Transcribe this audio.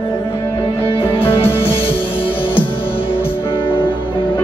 (no speech)